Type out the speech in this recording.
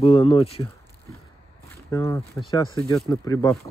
Было ночью. А сейчас идет на прибавку.